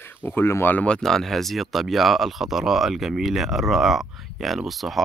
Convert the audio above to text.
وكل معلوماتنا عن هذه الطبيعة الخضراء الجميلة الرائعة. يعني بالصحة.